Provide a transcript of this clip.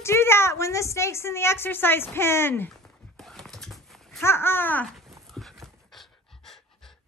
Do that when the snake's in the exercise pen. Uh-uh.